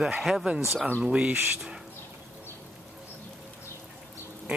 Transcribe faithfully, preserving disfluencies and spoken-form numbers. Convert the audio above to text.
The heavens unleashed.